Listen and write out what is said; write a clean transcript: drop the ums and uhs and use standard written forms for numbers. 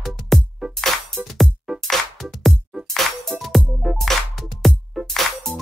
(no speech)